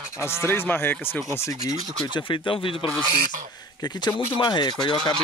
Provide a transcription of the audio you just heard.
As três marrecas que eu consegui, porque eu tinha feito até um vídeo pra vocês, que aqui tinha muito marreco, aí eu acabei